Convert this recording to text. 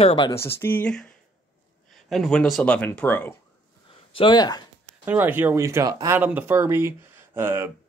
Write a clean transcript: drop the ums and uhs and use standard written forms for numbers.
Terabyte SSD, and Windows 11 Pro. So yeah, and right here we've got Adam the Furby,